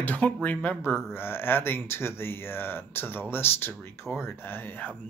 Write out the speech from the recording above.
Don't remember adding to the list to record. I have